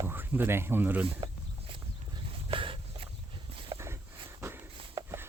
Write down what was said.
힘드네 오늘은.